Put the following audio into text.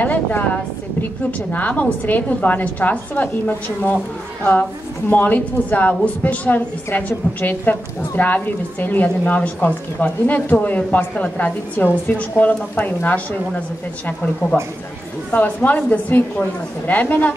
Da se priključe nama u sredu u 12 časova imaćemo molitvu za uspešan i srećan početak u zdravlju i veselju jedne nove školske godine. To je postala tradicija u svim školama, pa i u našoj unazad već nekoliko godina. Pa vas molim da svi koji imate vremena.